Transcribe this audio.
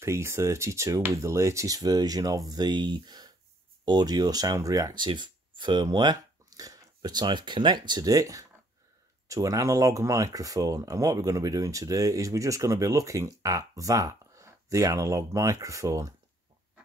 P32 with the latest version of the Audio Sound Reactive firmware, but I've connected it to an analog microphone, and what we're going to be doing today is we're just going to be looking at that, the analog microphone.